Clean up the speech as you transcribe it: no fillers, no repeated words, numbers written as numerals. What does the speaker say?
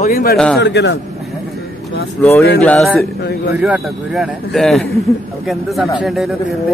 Vlogging class. ഗുരുവാട്ടോ, ഗുരുവാണ്. നമുക്ക് എന്ത് സംശയം ഉണ്ടെങ്കിലും.